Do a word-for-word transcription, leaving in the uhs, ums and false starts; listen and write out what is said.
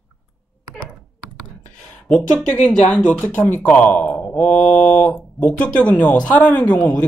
목적격인지 아닌지 어떻게 합니까? 어, 목적격은요, 사람의 경우는 우리.